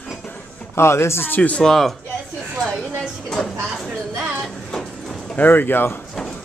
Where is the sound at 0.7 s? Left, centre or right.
Left.